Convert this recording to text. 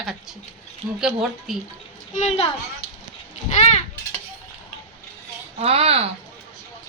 খাচ্ছি, মুখে ভর্তি। হ্যাঁ। হ্যাঁ।